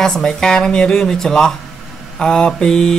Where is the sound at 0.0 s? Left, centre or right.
Centre.